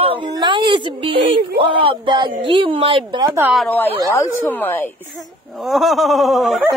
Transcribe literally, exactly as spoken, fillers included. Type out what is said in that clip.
Nice big of the give my brother I also nice. Oh.